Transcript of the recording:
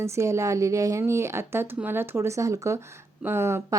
याला आलेली आहे आणि आता तुम्हाला थोडंसं हलकं.